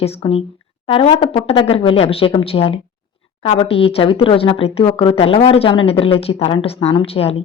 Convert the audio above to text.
చేసుకుని తరువాత పుట్ట దగ్గరకు వెళ్ళి అభిషేకం చేయాలి. కాబట్టి ఈ చవితి రోజున ప్రతి ఒక్కరూ తెల్లవారుజామున నిద్రలేచి తలంటు స్నానం చేయాలి.